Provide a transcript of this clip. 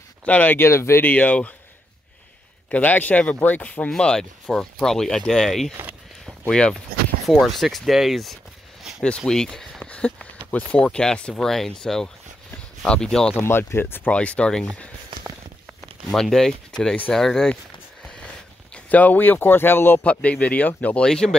Thought I'd get a video because I actually have a break from mud for probably a day. We have 4 of 6 days this week with forecast of rain, so I'll be dealing with the mud pits probably starting Monday, today Saturday. So we of course have a little pup date video, Noble Asian Bear.